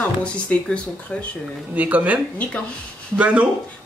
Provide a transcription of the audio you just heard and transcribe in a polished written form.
Bon, si c'était que son crush, Mais quand même. Nique, hein. Bah non.